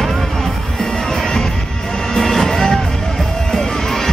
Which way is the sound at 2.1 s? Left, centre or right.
Centre.